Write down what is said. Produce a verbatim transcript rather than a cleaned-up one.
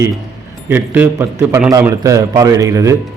எட்டு, பத்து, பன்னெண்டாம் இடத்தை பார்வையிடுகிறது.